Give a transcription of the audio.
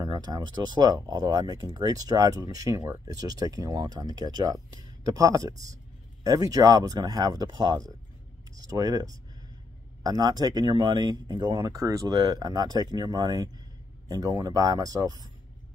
Turnaround time is still slow, although I'm making great strides with machine work. It's just taking a long time to catch up. Deposits. Every job is going to have a deposit. It's just the way it is. I'm not taking your money and going on a cruise with it. I'm not taking your money and going to buy myself